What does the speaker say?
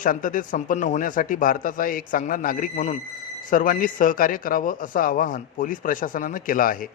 शांततेत संपन्न होण्यासाठी भारताचा एक चांगला नागरिक म्हणून सर्वांनी सहकार्य करावं, असं आवाहन पोलीस प्रशासनानं केलं आहे.